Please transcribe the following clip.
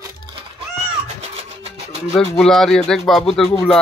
देख बुला रही है, देख बाबू तेरे को बुला।